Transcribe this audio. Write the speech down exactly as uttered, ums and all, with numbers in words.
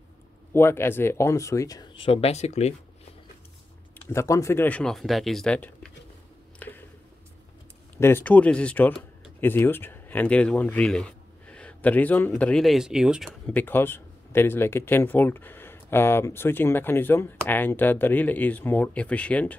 work as a on switch. So basically the configuration of that is that there is two resistor is used and there is one relay. The reason the relay is used because there is like a ten volt um, switching mechanism, and uh, the relay is more efficient.